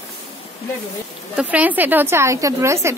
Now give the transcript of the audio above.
তো ফ্রেন্ডস, এটা হচ্ছে আরেকটা ড্রেস। এটা।